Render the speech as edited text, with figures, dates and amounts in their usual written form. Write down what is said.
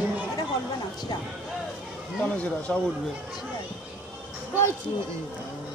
এটা হলবে না, ছিঁড়া। কেন সেটা সব উঠবে। ছিঁড়া।